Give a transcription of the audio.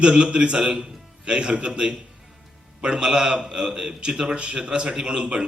धरलं तरी चालेल, काही हरकत नाही. पण मला चित्रपट क्षेत्रासाठी म्हणून पण.